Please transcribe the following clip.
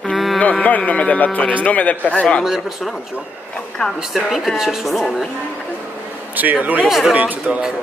No, non il nome dell'attore, il nome del personaggio. Il nome del personaggio? Oh, cazzo, Mr. Pink dice il suo nome? Sì, è l'unico che lo dice, tra l'altro.